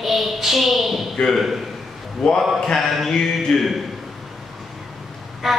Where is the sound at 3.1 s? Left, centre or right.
Centre.